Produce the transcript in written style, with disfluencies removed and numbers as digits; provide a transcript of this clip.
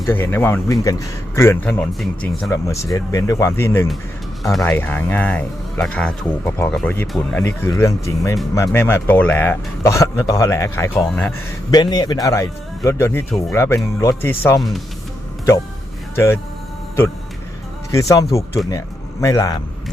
จะเห็นได้ว่ามันวิ่งกันเกลื่อนถนนจริง ๆสำหรับ Mercedes-Benz ด้วยความที่หนึ่ง อะไรหาง่าย ราคาถูกพอๆกับรถญี่ปุ่น อันนี้คือเรื่องจริงไม่มาตอแหลตอแหลขายของนะเบนซ์นี่เป็นอะไรรถยนต์ที่ถูกแล้วเป็นรถที่ซ่อม จบเจอ จุด คือซ่อมถูกจุดเนี่ยไม่ลาม